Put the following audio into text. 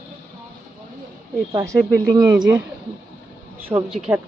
এই পাশের বিল্ডিংয়ে এই যে সবজি ক্ষেত।